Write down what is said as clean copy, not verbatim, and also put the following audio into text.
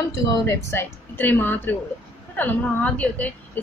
To our website, ഇത്രയും മാത്രമേ ഉള്ളൂ കേട്ടോ. നമ്മൾ ആദ്യമൊക്കെ.